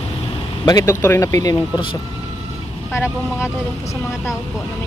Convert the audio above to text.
Bakit doktor yung napili mong kurso? Para po makatulong po sa mga tao po na may